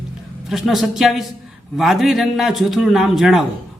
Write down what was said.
પ્રશ્ન 27, વાદળી રંગના જૂથનું નામ જણાવો.